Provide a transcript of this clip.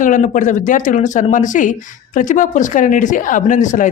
ಪಡೆದ ವಿದ್ಯಾರ್ಥಿಗಳನ್ನು ಸನ್ಮಾನಿಸಿ, ಪ್ರತಿಭಾ ಪುರಸ್ಕಾರ ನೀಡಿಸಿ ಅಭಿನಂದಿಸಲಾಯಿತು.